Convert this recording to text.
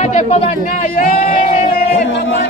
Banaye.